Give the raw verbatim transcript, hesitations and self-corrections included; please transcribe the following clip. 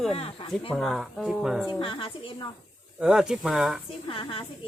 สิบห้าสิบห้า สิบห้าหาสิบเอ็ดเนาะ เออสิบห้า สิบห้าหาสิบ